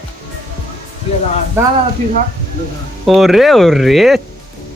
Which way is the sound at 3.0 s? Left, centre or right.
Centre.